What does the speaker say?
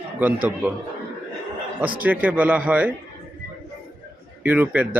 গন্তব্য। অস্ট্রিয়াকে বলা হয় ইউরোপের।